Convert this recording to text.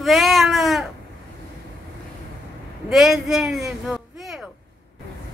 Ela desenvolveu.